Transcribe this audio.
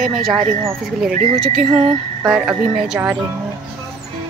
मैं जा रही हूँ ऑफिस के लिए, रेडी हो चुकी हूँ, पर अभी मैं जा रही हूँ।